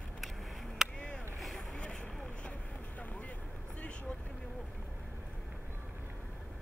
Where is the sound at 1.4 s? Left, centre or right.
Centre.